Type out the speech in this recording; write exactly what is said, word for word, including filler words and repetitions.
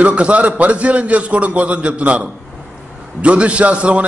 మీరు ఒక్కసారి పరిశీలన చేసుకోవడం కోసం చెప్తున్నాను. జ్యోతిష్ శాస్త్రం.